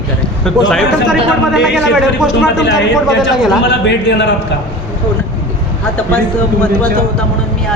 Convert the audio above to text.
करेल. पोस्टमार्टमचा रिपोर्ट बदलला गेला मॅडम, पोस्टमार्टमचा रिपोर्ट बदलला गेला. कुटुंबाला भेट देणार आहात का? हो, नक्की. हा तपास महत्त्वाचा होता म्हणून मी.